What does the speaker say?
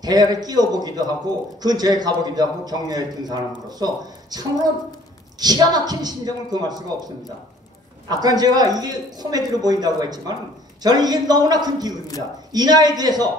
대열에 끼어보기도 하고 근처에 가보기도 하고 격려했던 사람으로서 참으로 기가 막힌 심정을 금할 수가 없습니다. 아까 제가 이게 코미디로 보인다고 했지만 저는 이게 너무나 큰 비극입니다. 이 나이에 대해서.